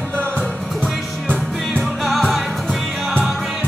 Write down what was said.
We should feel like we are in.